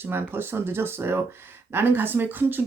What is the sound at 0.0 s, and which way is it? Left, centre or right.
Speech, right.